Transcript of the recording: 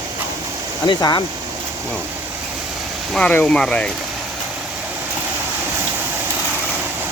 อันนี้สาม อ๋อ มาเร็วมาแรง